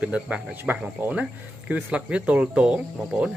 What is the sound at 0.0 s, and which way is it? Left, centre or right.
Speech, centre.